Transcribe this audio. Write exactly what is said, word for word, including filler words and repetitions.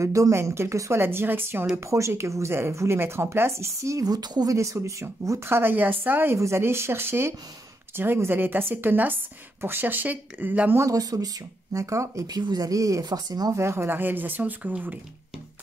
Domaine, quelle que soit la direction, le projet que vous voulez mettre en place, ici, vous trouvez des solutions. Vous travaillez à ça et vous allez chercher, je dirais que vous allez être assez tenace pour chercher la moindre solution, d'accord? Et puis, vous allez forcément vers la réalisation de ce que vous voulez.